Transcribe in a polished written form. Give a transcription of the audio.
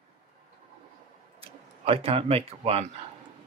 I can't make one.